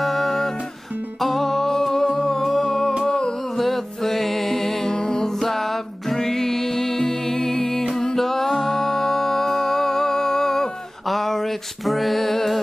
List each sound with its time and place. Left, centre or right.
0.0 s music: centre
1.2 s humming: centre
3.1 s humming: left
3.5 s music: centre
5.4 s music: centre
11.1 s a sound: centre